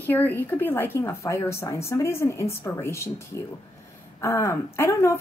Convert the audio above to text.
Here, you could be liking a fire sign. Somebody's an inspiration to you. I don't know if